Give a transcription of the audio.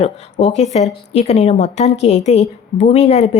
Okay sir, ఇక నేను మొత్తానికి అయితే భూమి గారి.